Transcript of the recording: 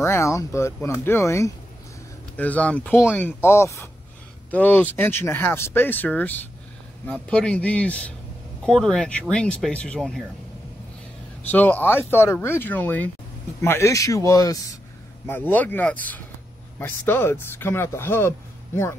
Around, but what I'm doing is I'm pulling off those 1.5 inch spacers and I'm putting these 1/4 inch ring spacers on here. So I thought originally my issue was my lug nuts, my studs coming out the hub weren't